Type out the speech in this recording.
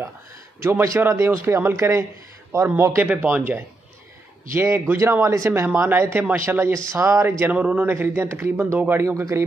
जो मशवरा दें उस पर अमल करें और मौके पे पहुंच जाएं। ये गुजरांवाले से मेहमान आए थे, माशाल्लाह ये सारे जानवर उन्होंने ख़रीदे हैं, तकरीबन 2 गाड़ियों के करीब।